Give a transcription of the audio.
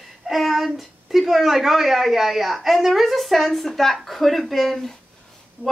And people are like, oh yeah, yeah, yeah. And there is a sense that that could have been